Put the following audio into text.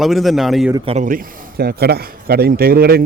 അളവിന് തന്നെയാണ് ഈ ഒരു കടമുറി കടയും ടൈലർ കടയും.